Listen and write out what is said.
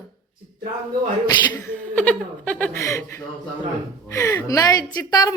चित्रांग भारी होतं, पण ते वेगळं नाव आहे. नाव चांगलं आहे. नाही, चितार.